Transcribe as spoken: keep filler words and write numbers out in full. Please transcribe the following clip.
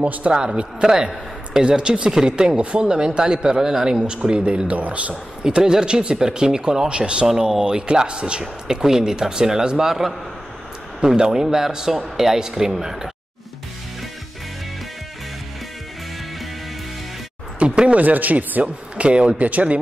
Mostrarvi tre esercizi che ritengo fondamentali per allenare i muscoli del dorso. I tre esercizi, per chi mi conosce, sono i classici e quindi trazione alla sbarra, pull down inverso e ice cream maker. Il primo esercizio che ho il piacere di